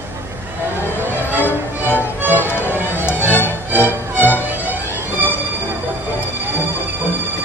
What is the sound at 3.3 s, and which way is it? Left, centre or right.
Music, left.